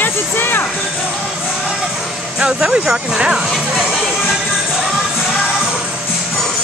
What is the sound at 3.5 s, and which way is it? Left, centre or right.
Music, centre.